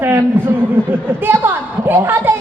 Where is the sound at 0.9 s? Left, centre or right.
Right.